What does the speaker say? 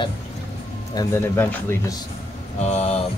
And then eventually just